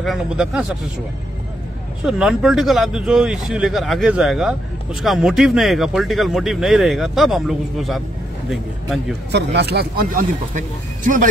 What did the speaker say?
मुद्दा कहाँ सक्सेस हुआ? So non political आदमी जो इश्यू लेकर आगे जाएगा, उसका मोटिव नहीं रहेगा, पॉलिटिकल मोटिव नहीं रहेगा, तब हम लोग उसको साथ देंगे। Thank you. Sir, last, अंतिम प्रश्न।